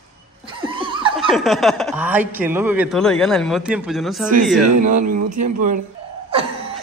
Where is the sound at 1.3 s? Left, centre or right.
Centre.